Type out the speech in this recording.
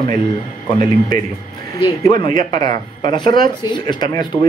Con el imperio. Bien. Y bueno, ya para cerrar, también estuve.